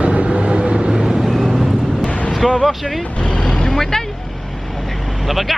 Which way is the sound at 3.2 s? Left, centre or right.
Left.